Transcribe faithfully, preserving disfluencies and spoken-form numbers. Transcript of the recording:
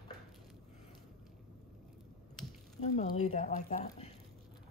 I'm gonna leave that like that.